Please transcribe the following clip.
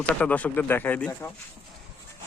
চারটা দর্শকদের দেখাই দিই। দেখাও।